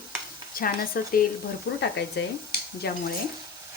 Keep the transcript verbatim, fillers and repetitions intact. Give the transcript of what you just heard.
छान असं तेल भरपूर टाकायचं आहे, ज्यामुळे.